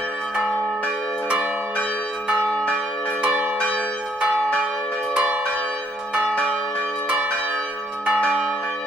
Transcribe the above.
(no speech)